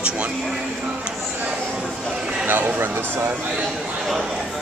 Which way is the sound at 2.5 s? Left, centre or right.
Right.